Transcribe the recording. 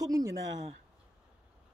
Mu nyinaa.